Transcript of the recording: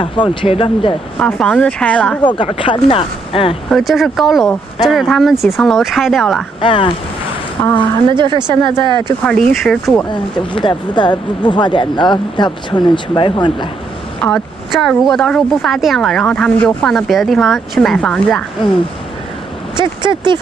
房拆了的。啊，房子拆了。我给看了，嗯。就是高楼，就是他们几层楼拆掉了。嗯。啊，那就是现在在这块临时住。嗯，就不发电了，他不能去买房子。啊，这儿如果到时候不发电了，然后他们就换到别的地方去买房子啊。嗯。这地方。